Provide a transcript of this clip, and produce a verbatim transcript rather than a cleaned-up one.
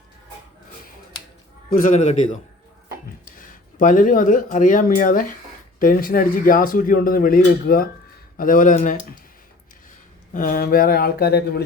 ഒരു second cut ചെയ്തോ. പലരും അത് അറിയാൻ വയ്യാതെ ടെൻഷൻ അടിച്ച് ഗ്യാസ് കുറ്റി കൊണ്ടുവന്ന് വെളിയിൽ വെക്കുക, അതേപോലെ തന്നെ വേറെ ആൾക്കാരെയൊക്കെ വിളിച്ച്.